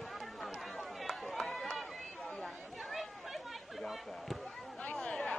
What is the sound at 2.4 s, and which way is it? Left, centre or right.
Chatter, centre.